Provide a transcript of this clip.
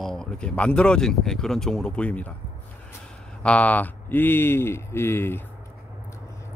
이렇게 만들어진 그런 종으로 보입니다.